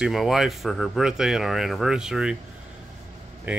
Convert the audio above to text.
See my wife for her birthday and our anniversary.